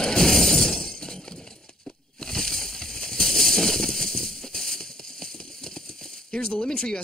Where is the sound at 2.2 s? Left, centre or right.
Centre.